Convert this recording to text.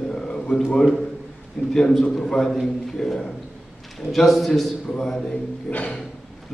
Good work in terms of providing justice, providing.